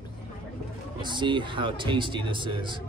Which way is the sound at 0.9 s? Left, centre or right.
Centre.